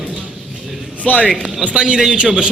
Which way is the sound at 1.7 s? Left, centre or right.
Right.